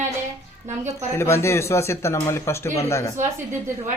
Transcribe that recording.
ಮೇಲೆ ನಮ್ಗೆ ಇಲ್ಲಿ ಬಂದು ವಿಶ್ವಾಸ ಇತ್ತ ನಮ್ಮಲ್ಲಿ ಫಸ್ಟ್ ಬಂದಾಗ? ವಿಶ್ವಾಸ ಇದ್ದಿದ್ದಿಲ್ರಿ.